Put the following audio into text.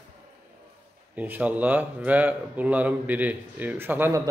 İnşallah və bunların biri uşaqların adları.